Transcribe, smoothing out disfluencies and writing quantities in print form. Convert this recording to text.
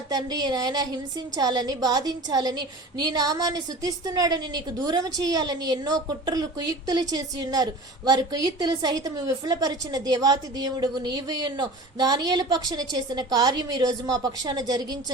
తండ్రి నాయన హింసించాలని, బాధించాలని, నీ నామాన్ని స్తుతిస్తున్నాడని నీకు దూరం చేయాలని ఎన్నో కుట్రలు కుయుక్తులు చేసి ఉన్నారు. వారి కుయుక్తులు సహితము విఫలపరిచిన దేవాతి దేవుడవు నీవే ఉన్నావు. దానియేలు పక్షాన చేసిన కార్యం ఈ రోజు మా పక్షాన జరిగించ.